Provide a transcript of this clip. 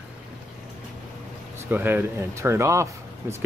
Just go ahead and turn it off. It's